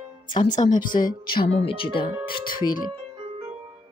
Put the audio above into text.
წამწამებზე ჩამომიჯდა თრთვილი.